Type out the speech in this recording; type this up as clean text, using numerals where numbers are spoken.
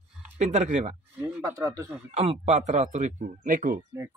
Pinter gini, Pak? Ini 400, Mas. 400.000. Nego. Nego.